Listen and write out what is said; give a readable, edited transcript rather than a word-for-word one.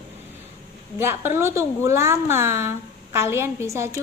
Nggak perlu tunggu lama, kalian bisa